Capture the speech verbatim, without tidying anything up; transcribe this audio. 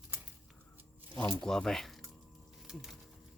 อ้อมกัวไป